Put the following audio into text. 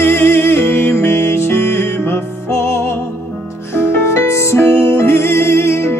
Nimm mich immer fort zu ihm.